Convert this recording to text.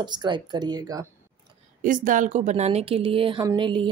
Subscribe करिएगा। इस दाल को बनाने के लिए हमने ली।